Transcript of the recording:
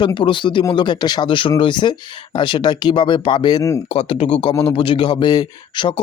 প্রস্তুতিমূলক একটা সাজেশন রয়েছে, সেটা কিভাবে পাবেন, কতটুকু কমন উপযোগী হবে, সকল।